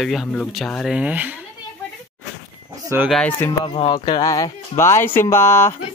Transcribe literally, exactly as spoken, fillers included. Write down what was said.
अभी हम लोग जा रहे हैं। सो गाइस सिम्बा भौंक रहा है, बाय सिम्बा।